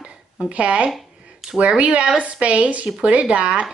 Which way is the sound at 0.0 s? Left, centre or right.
Right.